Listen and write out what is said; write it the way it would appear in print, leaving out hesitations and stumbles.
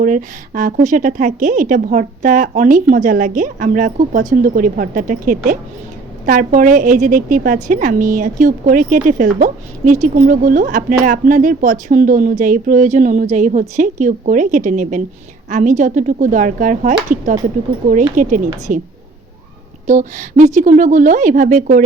খোসাটা থাকে, এটা ভর্তা অনেক মজা লাগে, আমরা খুব পছন্দ করি ভর্তাটা খেতে। তারপরে এই যে দেখতেই পাচ্ছেন আমি কিউব করে কেটে ফেলবো মিষ্টি কুমড়োগুলো। আপনারা আপনাদের পছন্দ অনুযায়ী, প্রয়োজন অনুযায়ী হচ্ছে কিউব করে কেটে নেবেন। আমি যতটুকু দরকার হয় ঠিক ততটুকু করেই কেটে নিচ্ছি। তো মিষ্টি কুমড়োগুলো এভাবে করে।